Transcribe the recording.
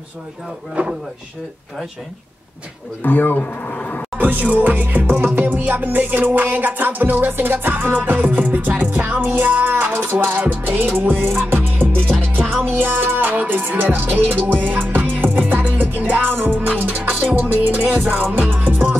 So I doubt right, I look like shit. Can I change? Yo. Push you away. For my family, I've been making a way. Ain't got time for no rest, ain't got time for no play. They try to count me out, so I had to pay the way. They try to count me out, they see that I paid the way. They started looking down on me. I stay with millionaires round me. Small.